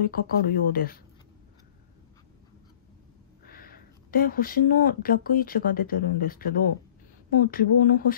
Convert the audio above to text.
いかかるようです。で、星の逆位置が出てるんですけど、もう希望の星。